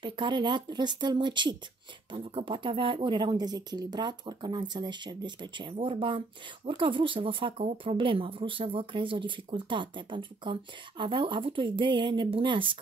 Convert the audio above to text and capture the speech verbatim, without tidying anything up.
Pe care le-a răstălmăcit. Pentru că poate avea, ori era un dezechilibrat, ori că n-a înțeles ce, despre ce e vorba, ori că a vrut să vă facă o problemă, a vrut să vă creeze o dificultate, pentru că avea, a avut o idee nebunească.